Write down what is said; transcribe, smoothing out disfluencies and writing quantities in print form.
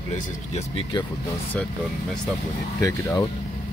Places, just be careful, don't mess up when you take it out.